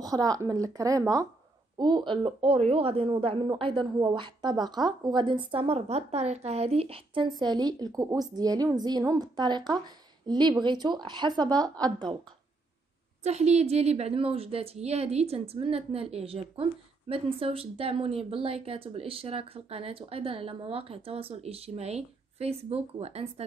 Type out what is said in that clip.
أخرى من الكريمة والاوريو غادي نوضع منه أيضا هو واحد الطبقة، وغادي نستمر بهذه الطريقة هذه حتى نسالي الكؤوس ديالي ونزينهم بالطريقة اللي بغيتو حسب الذوق. التحلية ديالي بعد ما وجدات هي هذه، تنتمنى تنال إعجابكم. ما تنسوش تدعموني باللايكات وبالاشتراك في القناة، وأيضا على مواقع التواصل الاجتماعي فيسبوك وانستغرام.